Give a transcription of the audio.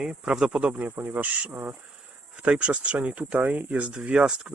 Prawdopodobnie, ponieważ w tej przestrzeni tutaj jest wjazd,